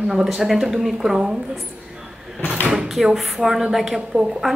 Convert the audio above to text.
Não vou deixar dentro do micro-ondas, porque o forno daqui a pouco... Ah,